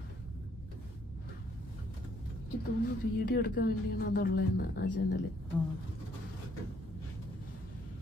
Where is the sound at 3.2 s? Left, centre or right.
Left.